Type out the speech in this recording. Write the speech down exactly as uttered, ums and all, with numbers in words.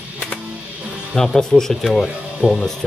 Надо послушать его полностью.